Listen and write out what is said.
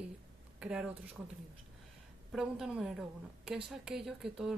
Y crear otros contenidos. Pregunta número 1. ¿Qué es aquello que todo el